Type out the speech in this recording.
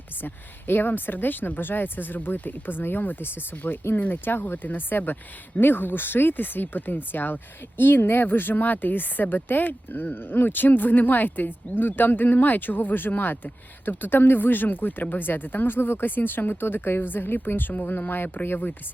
І я вам сердечно бажаю це зробити і познайомитися з собою, і не натягувати на себе, не глушити свій потенціал, і не вижимати із себе те, ну, чим ви не маєте, ну, там, де немає чого вижимати. Тобто там не вижимкою треба взяти, там, можливо, якась інша методика, і взагалі по-іншому воно має проявитися.